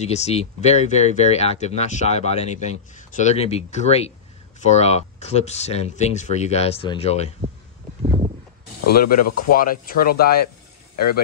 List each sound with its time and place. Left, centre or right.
0.0 s speech: centre
8.0 s a sound: centre
8.9 s speech: left